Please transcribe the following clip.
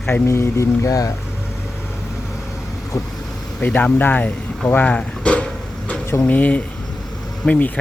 ใครมีดินก็ ขุดไปดำได้ เพราะว่า ช่วงนี้ ไม่มีใคร